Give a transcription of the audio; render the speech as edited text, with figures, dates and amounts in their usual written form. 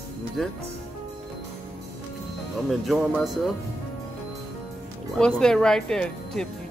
And gents, I'm enjoying myself. What's that right there, Tip?